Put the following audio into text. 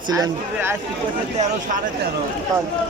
ছিলেন? আজকে 13, 13.5।